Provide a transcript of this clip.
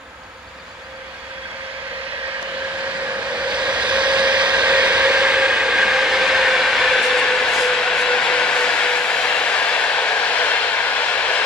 (no speech)